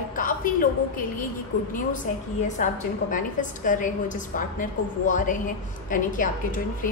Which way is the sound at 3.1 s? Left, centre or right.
Left.